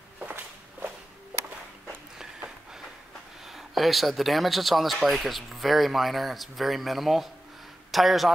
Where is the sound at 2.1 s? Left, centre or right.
Centre.